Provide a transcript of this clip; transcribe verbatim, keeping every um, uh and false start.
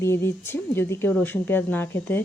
দিয়ে দিচ্ছি। যদি কেউ রসুন পেঁয়াজ না খেতে।